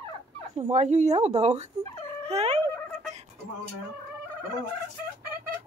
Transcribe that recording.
Why you yell though? Hi. Come on now. Come on.